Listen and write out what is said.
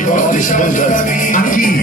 Melhores bandas aqui.